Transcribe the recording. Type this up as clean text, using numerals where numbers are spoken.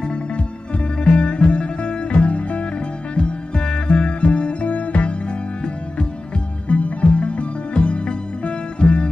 (no speech)